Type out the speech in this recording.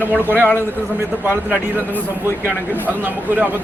മുകളിൽ കുറേ ആൾ നിൽക്കുന്ന സമയത്ത് പാലത്തിന്റെ അടിയിൽ എന്തെങ്കിലും സംഭവിക്കുകയാണെങ്കിൽ അത് നമുക്കൊരു അബദ്ധ.